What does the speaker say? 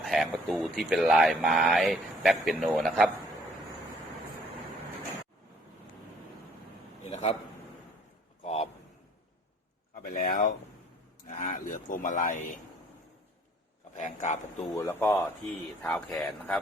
แผงประตูที่เป็นลายไม้ black piano นะครับ นี่นะครับ ประกอบ เข้าไปแล้ว นะฮะเหลือพวงมาลัย กับแผงกาบประตูแล้วก็ที่เท้าแขนนะครับ